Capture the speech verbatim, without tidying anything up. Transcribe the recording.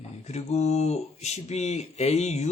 그리고 십이 에이유.